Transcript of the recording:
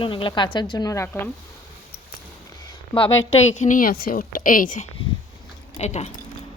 এগুলো কাচার জন্য রাখলাম। বাবা একটা এখানেই আছে, ওটা এই যে এটা।